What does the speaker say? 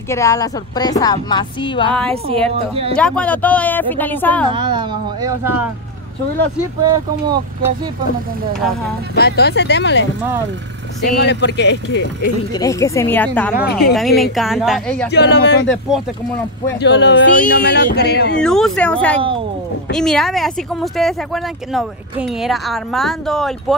Quiere dar la sorpresa masiva. Ah, es cierto. Sí, ya cuando todo haya finalizado. Nada, majo. O sea, subirlo así, pues, como que así, pues, ¿me entendés? Ajá. Va, entonces démosle. Normal. Sí. Démosle porque es que es increíble. Es que se mira tan bonito, a mí me encanta. Mira, ella yo lo veo un montón de postes como lo han puesto. Yo lo veo y no me lo creo. Luces, o sea, wow. Y mira, ve, así como ustedes se acuerdan que no, quién era Armando, el pollo.